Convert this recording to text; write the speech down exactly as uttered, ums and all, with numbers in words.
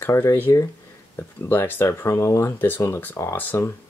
Card right here, the Black Star promo one. This one looks awesome.